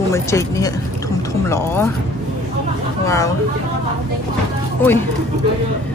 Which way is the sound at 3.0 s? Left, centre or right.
Centre.